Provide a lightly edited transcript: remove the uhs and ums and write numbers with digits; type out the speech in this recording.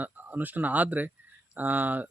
ಅನುಷ್ಠಾನ ಆದರೆ.